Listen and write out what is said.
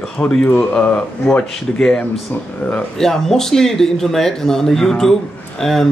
How do you watch the games? Yeah, mostly the internet and on the YouTube. And.